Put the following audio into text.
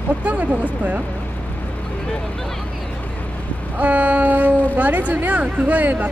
어떤 걸 보고 싶어요? 말해주면 그거에 맞.